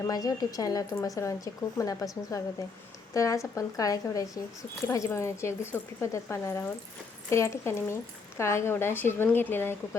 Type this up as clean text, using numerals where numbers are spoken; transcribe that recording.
माझ्या यूट्यूब चॅनलला तुम्हा सर्वांचे खूप मनापासून स्वागत आहे. तर आज आपण काळ्या घेवड्याची सुकी भाजी बनवण्याची अगदी सोपी पद्धत पाहणार आहोत. तर या ठिकाणी मी काळा घेवडा शिजवून घेतलेला आहे कुकर.